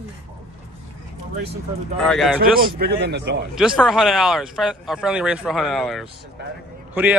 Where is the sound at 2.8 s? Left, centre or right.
Right.